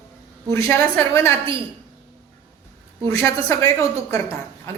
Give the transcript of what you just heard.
पुरुषाला सर्व नाती, पुरुषाचं सगळे कौतुक करतात.